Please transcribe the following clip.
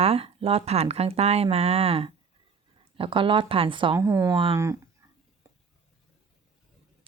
ลอดผ่านข้างใต้มา แล้วก็ลอดผ่าน2ห่วง